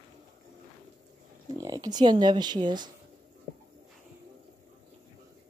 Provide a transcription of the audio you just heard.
Yeah, you can see how nervous she is.